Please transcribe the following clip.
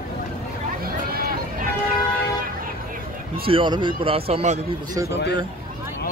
You see all the people that I saw, the people sitting up there?